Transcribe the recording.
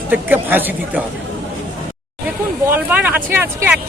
প্রত্যেককে ফাঁসি দিতে হবে। দেখুন, বলবার আছে আজকে।